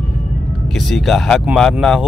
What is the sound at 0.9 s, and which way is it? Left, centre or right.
Speech, centre.